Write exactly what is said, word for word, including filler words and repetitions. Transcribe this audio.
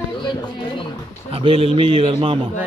عبال المية للماما.